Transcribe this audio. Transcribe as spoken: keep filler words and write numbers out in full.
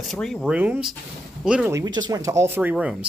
Three rooms? Literally, we just went to all three rooms.